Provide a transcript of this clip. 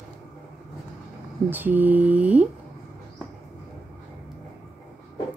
G.